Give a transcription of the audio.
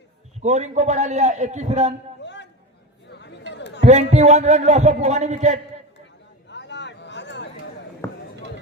Scoring को बढ़ा लिया 21 run, 21 run, loss of one wicket.